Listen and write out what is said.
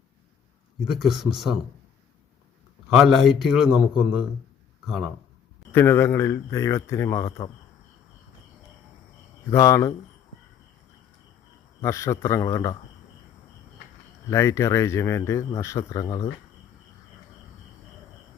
ഇത് ക്രിസ്മസാണ്. ആ ലൈറ്റുകൾ നമുക്കൊന്ന് കാണാം. അത്യുന്നതങ്ങളിൽ ദൈവത്തിന് മഹത്വം. ഇതാണ് നക്ഷത്രങ്ങൾ കണ്ട ലൈറ്റ് അറേഞ്ച്മെൻറ്റ്, നക്ഷത്രങ്ങൾ.